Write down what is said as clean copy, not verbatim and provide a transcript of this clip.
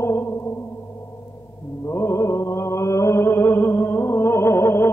No.